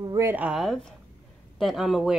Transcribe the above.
Rid of that I'm aware.